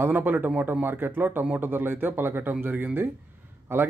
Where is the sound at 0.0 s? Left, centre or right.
Right.